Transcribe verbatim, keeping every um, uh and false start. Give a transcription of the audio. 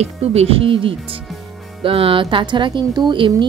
একটু বেশি রিচ। তাছাড়া কিন্তু এমনি।